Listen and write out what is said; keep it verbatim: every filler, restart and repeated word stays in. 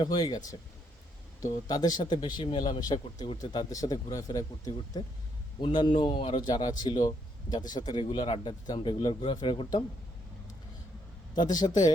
হয়ে গেছে। তো তাদের সাথে বেশি মেলামেশা করতে করতে, তাদের সাথে ঘোরাফেরা করতে করতে, অন্যান্য আরও যারা ছিল, যাদের সাথে রেগুলার আড্ডা দিতাম, রেগুলার ঘোরাফেরা করতাম, তাদের সাথে।